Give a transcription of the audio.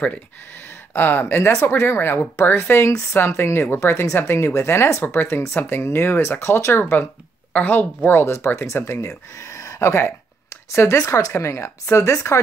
pretty. And that's what we're doing right now. We're birthing something new. We're birthing something new within us. We're birthing something new as a culture. But our whole world is birthing something new. Okay. So this card's coming up. So this card